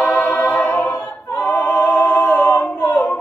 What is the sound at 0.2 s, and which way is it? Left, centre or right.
Music, left.